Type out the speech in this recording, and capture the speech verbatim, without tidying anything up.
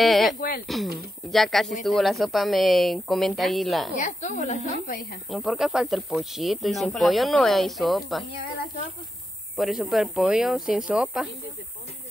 Eh, ya casi estuvo la sopa, me comenta ahí la... Ya estuvo la sopa, hija. No, porque falta el pollito y no, sin pollo no hay sopa. Por eso, pero el pollo sin sopa.